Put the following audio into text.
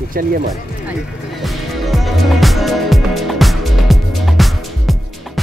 चलिए माँ। हाँ जी।